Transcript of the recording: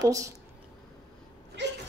Apples.